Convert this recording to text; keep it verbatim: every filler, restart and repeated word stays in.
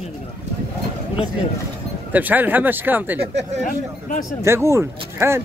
ولا ثلاثة. طيب شحال اللحم الشكامطي اليوم؟ تقول شحال؟